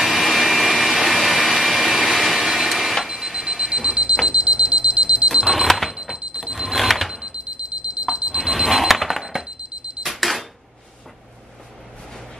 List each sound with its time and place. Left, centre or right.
0.2 s vacuum cleaner: centre
2.7 s a sound: centre
3.1 s alarm clock: centre
3.6 s alarm clock: right
5.7 s alarm clock: centre
6.1 s alarm clock: right
6.4 s alarm clock: centre
7.2 s alarm clock: right
8.5 s a sound: centre
10.0 s camera: centre